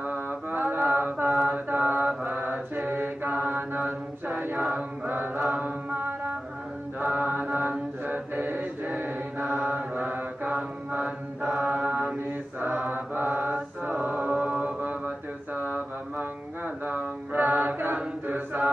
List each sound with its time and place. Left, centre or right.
0.0 s mantra: right
4.3 s a capella: right
4.7 s chant: right
7.0 s mantra: right
13.5 s mantra: centre
17.9 s a capella: right